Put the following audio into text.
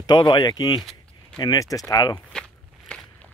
Todo hay aquí en este estado.